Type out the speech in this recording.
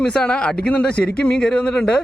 മിസ്സാണ്, അടിക്കുന്നുണ്ട്. ശരിക്കും മീൻ കയറി വന്നിട്ടുണ്ട്.